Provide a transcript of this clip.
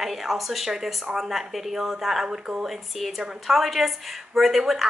I also shared this on that video that I would go and see a dermatologist where they would